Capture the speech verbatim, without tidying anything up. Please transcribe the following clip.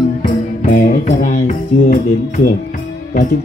Bé Gia Rai chưa đến trường. Và chương.